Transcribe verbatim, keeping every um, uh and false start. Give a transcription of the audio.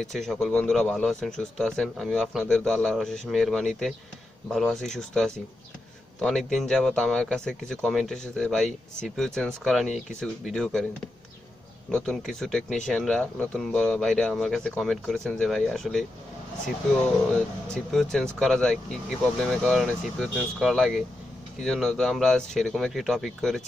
নিশ্চয়ই সকল বন্ধুরা ভালো আছেন, সুস্থ আছেন। আমিও আপনাদের তো আল্লাহর অশেষ মেহেরবানিতে ভালো আছি, সুস্থ আছি। তো অনেকদিন যাবত আমার কাছে কিছু কমেন্ট এসেছে, ভাই সিপিইউ চেঞ্জ করা নিয়ে কিছু ভিডিও করেন। নতুন কিছু টেকনিশিয়ানরা, নতুন ভাইরা আমার কাছে কমেন্ট করেছেন যে ভাই আসলে CPU CPU change করা যায়, কি কি প্রবলেমের কারণে সিপিইউ চেঞ্জ করা লাগে, কি জন্য। তো আমরা সেরকম একটি টপিক করেছি।